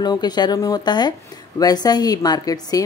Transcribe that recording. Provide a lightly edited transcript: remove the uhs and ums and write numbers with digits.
लोगों के शहरों में होता है, वैसा ही मार्केट सेम।